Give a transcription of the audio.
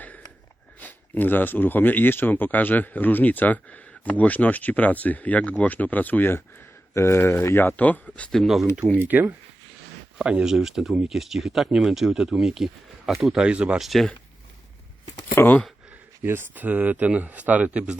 Zaraz uruchomię i jeszcze Wam pokażę różnicę w głośności pracy. Jak głośno pracuje Yato z tym nowym tłumikiem. Fajnie, że już ten tłumik jest cichy. Tak mnie męczyły te tłumiki. A tutaj zobaczcie. O, jest ten stary typ z